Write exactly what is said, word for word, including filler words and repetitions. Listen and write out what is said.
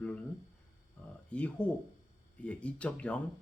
어, 이 호 이 점 영.